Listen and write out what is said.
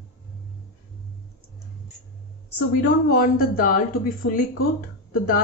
So we don't want the dal to be fully cooked. The dal